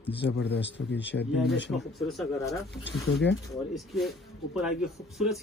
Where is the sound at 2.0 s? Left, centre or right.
Centre.